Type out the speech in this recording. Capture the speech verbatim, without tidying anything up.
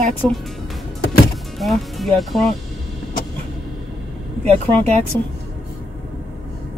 Axle? Huh? You got crunk? You got crunk axle?